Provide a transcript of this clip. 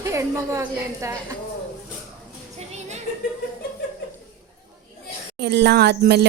ಹೆಣ್ಮಗು ಆಗಲಿ ಅಂತ. ಎಲ್ಲ ಆದಮೇಲೆ.